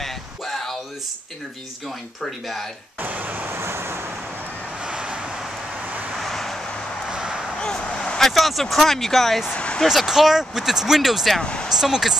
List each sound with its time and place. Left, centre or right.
0.0 s a sound: centre
3.0 s speech: right
3.4 s vehicle: right
4.8 s vehicle: right
6.1 s vehicle: centre
7.1 s a sound: centre
7.6 s a sound: centre
8.2 s speech: centre
9.6 s a sound: centre
9.8 s speech: centre
11.4 s speech: centre
11.7 s speech: centre